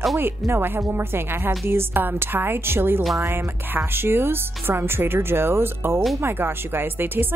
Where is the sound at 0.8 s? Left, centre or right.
Right.